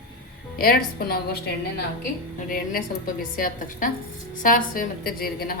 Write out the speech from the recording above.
2 spoon ಆಗುವಷ್ಟು ಎಣ್ಣೆನ ಹಾಕಿ ನೋಡಿ, ಎಣ್ಣೆ ಸ್ವಲ್ಪ ಬಿಸಿ ಆದ ತಕ್ಷಣ ಸಾಸಿವೆ ಮತ್ತು ಜೀರಿಗೆನ.